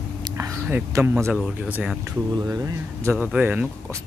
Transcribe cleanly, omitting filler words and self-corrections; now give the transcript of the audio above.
एकदम मजाले हुर्केको छ यहाँ, ठुलो जताततै हेर्नु।